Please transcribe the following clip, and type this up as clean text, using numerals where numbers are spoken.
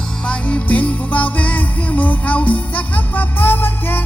ไปเป็นผู้บ่าวแวงคือหมู่เขาแต่คำว่าพ่อมันแข็ง